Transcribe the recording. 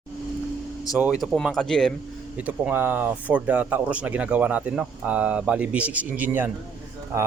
So ito po mga ka-GM, ito pong Ford Taurus na ginagawa natin, no. Bali V6 engine yan.